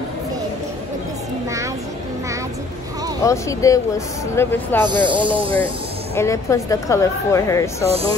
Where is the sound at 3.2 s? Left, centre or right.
Centre.